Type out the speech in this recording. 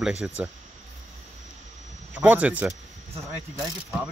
Blechsitze. Sportsitze. Ist das eigentlich die gleiche Farbe?